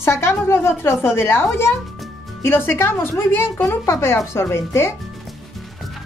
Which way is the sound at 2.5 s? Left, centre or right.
Left.